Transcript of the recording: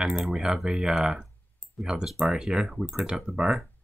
And then we have this bar here. We print out the bar.